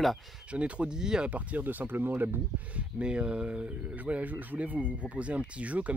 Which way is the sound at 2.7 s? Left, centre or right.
Right.